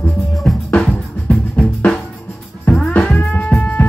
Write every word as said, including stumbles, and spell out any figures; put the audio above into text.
(no speech)